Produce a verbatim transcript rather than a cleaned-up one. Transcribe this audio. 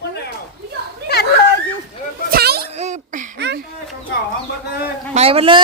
ไปหมดเลย.